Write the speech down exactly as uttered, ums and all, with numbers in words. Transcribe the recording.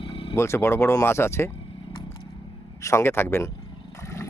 বলছে বড় বড় মাছ আছে, সঙ্গে থাকবেন।